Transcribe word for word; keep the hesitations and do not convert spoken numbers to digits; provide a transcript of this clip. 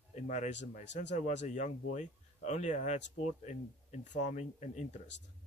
In my resume. Since I was a young boy, I only had sport and, and farming an interest.